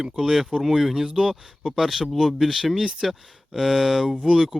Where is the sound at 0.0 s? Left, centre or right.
Centre.